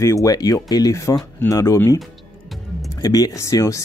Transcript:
Wè yon elefan nan dòmi, ebyen se yon.